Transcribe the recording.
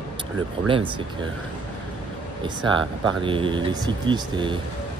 Le problème, c'est que, et ça, à part les cyclistes et